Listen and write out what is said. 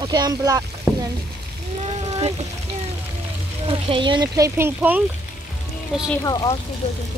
Okay, I'm black then. Okay, you want to play ping pong? Let's see how Archie goes in.